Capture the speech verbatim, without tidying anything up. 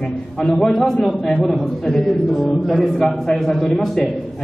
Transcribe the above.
あのホワイトハウスの、えー、方でも、えーと、ライセンスが採用されておりまして。